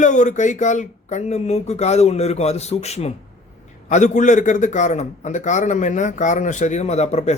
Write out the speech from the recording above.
ஒரு கை கால் கண்ணு மூக்கு காது ஒன்று இருக்கும், அது சூக்ஷ்மம். அதுக்குள்ளே இருக்கிறது காரணம். அந்த காரணம் என்ன? காரண சரீரம். அது அப்புறம்.